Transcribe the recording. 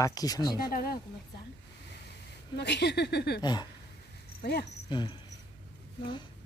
Aqui nó. Đâu đâu của mình giá. Nó. Vậy à? Ừ. Nó.